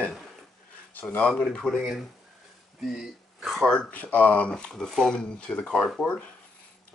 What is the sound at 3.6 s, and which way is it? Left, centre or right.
Speech, centre.